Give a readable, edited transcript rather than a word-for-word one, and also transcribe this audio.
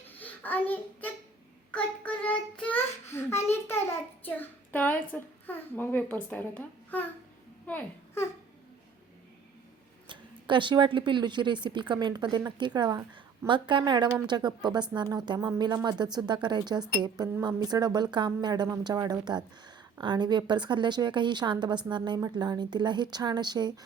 आणि ते कट करायचं आणि तळायचं. तळायचं? हां. मग वेपर्स तयार होता? हां. होय. हां. कशी वाटली पिल्लूची रेसिपी कमेंटमध्ये नक्की कळवा. मग काय, मॅडम आमच्या गप्प बसणार नव्हत्या. मम्मीला मदतसुद्धा करायची असते, पण मम्मीचं डबल काम मॅडम आमच्या वाढवतात. आणि वेपर्स खाल्ल्याशिवाय काही शांत बसणार नाही म्हटलं आणि तिला हे छान असे.